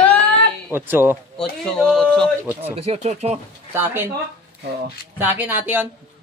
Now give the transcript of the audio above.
8. 8, 8. 8. 18, 8. Sa akin. Oo. Sa akin ate yun.